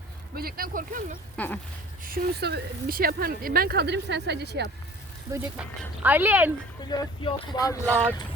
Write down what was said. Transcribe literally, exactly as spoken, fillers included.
Böcekten korkuyor musun? Hı. Şu Mustafa bir şey yapar mı? Ben kaldırayım, sen sadece şey yap. Böcek. Aylin. Yok yok vallahi.